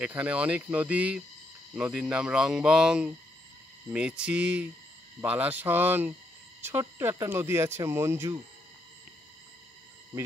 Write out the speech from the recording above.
এখানে অনেক নদী, নদীর নাম রংবং, মেচি, বালাসন, ছোট্ট একটা নদী আছে মঞ্জু।